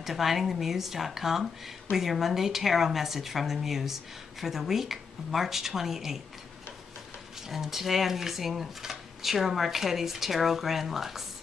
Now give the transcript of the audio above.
diviningthemuse.com with your Monday Tarot message from the Muse for the week of March 28th. And today I'm using Ciro Marchetti's Tarot Grand Lux.